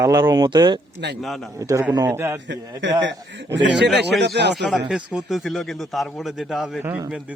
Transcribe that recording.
আল্লাহর রহমতে নাই। না না, এটার কোনো এটা ওই সমস্যাটা ফেস করতেছিল, কিন্তু তারপরে যেটা আমি ট্রিটমেন্ট।